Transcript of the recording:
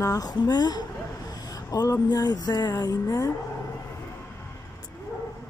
Να έχουμε. Όλο μια ιδέα είναι.